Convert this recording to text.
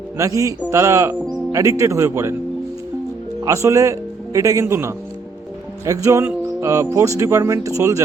নাকি তারা অ্যাডিক্টেড হয়ে পড়েন। আসলে এটা কিন্তু না। একজন force department soldier.